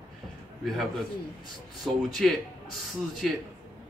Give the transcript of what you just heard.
We have the 守戒、施戒。